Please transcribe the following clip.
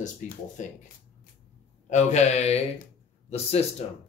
People think. Okay, the system.